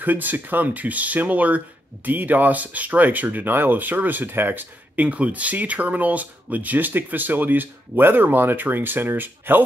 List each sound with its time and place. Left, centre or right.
0.0 s speech: right